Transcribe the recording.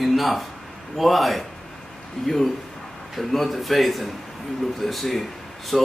Enough. Why you have not the faith and you look the sea? So.